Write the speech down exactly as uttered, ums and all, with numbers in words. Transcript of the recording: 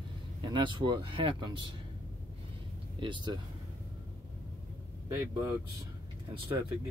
And that's what happens, is the bed bugs and stuff, it gets.